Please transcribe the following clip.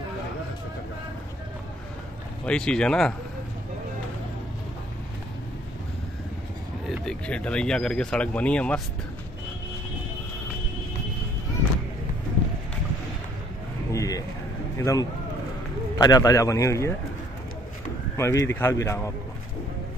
वही चीज़ है ना। ये देखिए ढलैया करके सड़क बनी है मस्त। ये एकदम ताज़ा ताज़ा बनी हुई है, मैं भी दिखा भी रहा हूँ आपको।